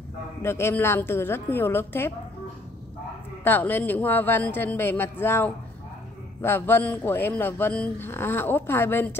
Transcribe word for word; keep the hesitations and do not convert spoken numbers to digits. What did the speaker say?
Được em làm từ rất nhiều lớp thép, tạo nên những hoa văn trên bề mặt dao. Và vân của em là vân ốp hai bên.